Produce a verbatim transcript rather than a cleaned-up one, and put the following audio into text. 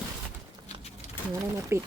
หาอะไรมาปิด